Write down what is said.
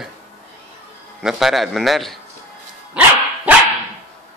No para, benar.